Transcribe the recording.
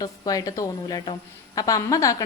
റിസ്ക്കുമായിട്ട് തോന്നൂല കേട്ടോ. അപ്പം അമ്മ ഇതാക്കണ.